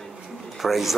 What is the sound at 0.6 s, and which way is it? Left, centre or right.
Speech, centre.